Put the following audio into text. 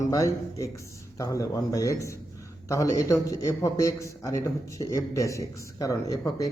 By x, তাহলে one by x. তাহলে এটা হচ্ছে F of x আর এটা হচ্ছে F dash x, কারণ এফ অফ।